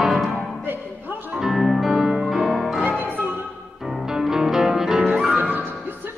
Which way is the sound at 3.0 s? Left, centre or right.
Right.